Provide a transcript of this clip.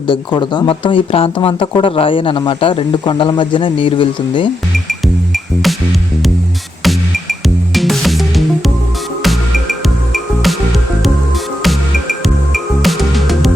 దిగకూడదు. మొత్తం ఈ ప్రాంతం అంతా కూడా రాయేనమాట. రెండు కొండల మధ్యన నీరు వెళ్తుంది.